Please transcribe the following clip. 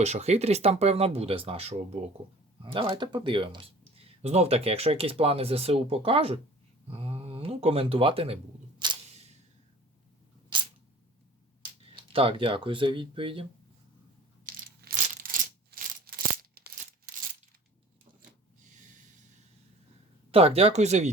Що хитрість там, певна, буде з нашого боку. Давайте подивимось. Знов таки, якщо якісь плани ЗСУ покажуть, ну, коментувати не буду. Так, дякую за відповіді. Так, дякую за відповіді.